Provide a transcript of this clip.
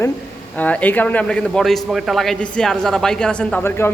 এই কারণে আমরা কিন্তু বড় স্পকেটটা লাগাই দিচ্ছি। আর যারা বাইকার আছেন তাদেরকেও।